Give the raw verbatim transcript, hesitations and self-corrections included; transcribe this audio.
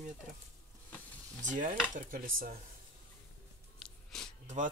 Метров. Диаметр колеса.